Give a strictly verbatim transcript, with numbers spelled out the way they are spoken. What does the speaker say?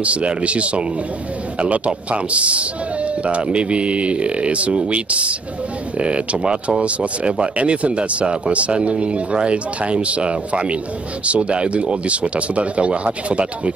There is some a lot of pumps that maybe it's wheat, uh, tomatoes, whatever, anything that's uh, concerning right times uh, farming. So they are using all this water, so that we're happy for that.